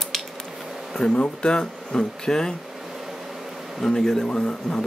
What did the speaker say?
Remove that. Okay, let me get another.